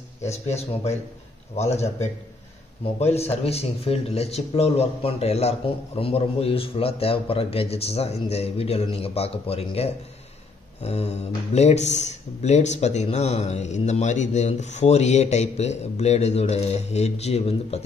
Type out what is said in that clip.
SPS mobile, Walajapet. Mobile servicing ஃபீல்டில் chip level work பண்ணுற எல்லாருக்கும் ரொம்ப ரொம்ப யூஸ்ஃபுல்லாக தேவைப்படுற கேஜெட்ஸ் தான் இந்த வீடியோவில் நீங்கள் பார்க்க போகிறீங்க. பிளேட்ஸ் பார்த்திங்கன்னா இந்த மாதிரி இது வந்து 4A type blade. இதோட எட்ஜு வந்து பார்த்திங்கன்னா.